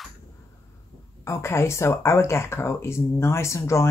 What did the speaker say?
Okay, so our gecko is nice and dry.